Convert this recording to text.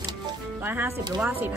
150 หรือว่า